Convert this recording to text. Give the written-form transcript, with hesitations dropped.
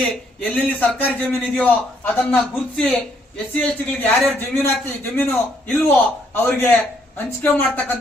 ಎಲ್ಲೆಲ್ಲಿ ಸರ್ಕಾರಿ ಜಮೀನು ಇದೆಯೋ ಅದನ್ನ ಗುರುತಿಸಿ SC STಗಳಿಗೆ ಯಾರ್ಯಾರು ಜಮೀನು ಇಲ್ವೋ ಅವರಿಗೆ ಹಂಚಿಕೆ ಮಾಡ್ತಕ್ಕಂಥ.